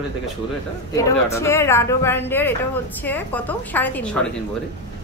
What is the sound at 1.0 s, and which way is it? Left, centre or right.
A woman's voice, centre.